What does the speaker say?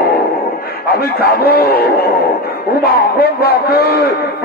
আমি যাবো উমা গঙ্গাকে।